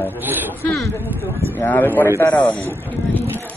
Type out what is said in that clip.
Ya a ver 40 grados.